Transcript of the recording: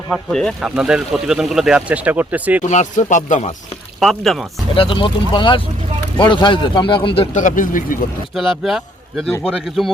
হাট হয়ে আপনাদের প্রতিবেদনগুলো দেওয়ার চেষ্টা করতেছি। নতুন আসছে পাবদা মাছ। পাবদা মাছ। এটা তো নতুন পাঙাশ, বড় সাইজের। আমরা এখন 1.5 টাকা পিস বিক্রি করছি। তেলাপিয়া যদি উপরে কিছু।